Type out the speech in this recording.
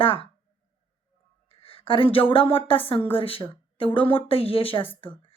कारण जेवढा मोठा संघर्ष तेवढं मोठं यश असतं.